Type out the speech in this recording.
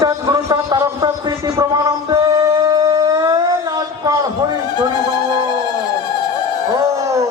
Guruchand Taraknath প্রীতি প্রমানন্দে একবার হরি হরি। ও।